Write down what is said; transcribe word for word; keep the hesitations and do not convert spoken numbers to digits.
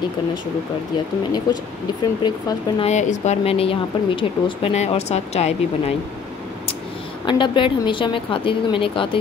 करना शुरू कर दिया। तो मैंने कुछ डिफरेंट ब्रेकफास्ट बनाया। इस बार मैंने यहाँ पर मीठे टोस्ट बनाए और साथ चाय भी बनाई। अंडा ब्रेड हमेशा मैं खाती थी, तो मैंने कहा था।